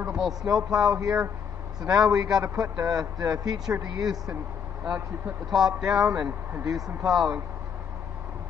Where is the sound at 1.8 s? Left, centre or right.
Right.